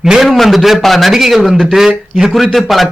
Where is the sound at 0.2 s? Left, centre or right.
Centre.